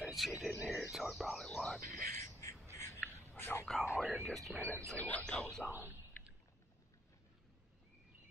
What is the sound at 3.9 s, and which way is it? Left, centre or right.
Speech, right.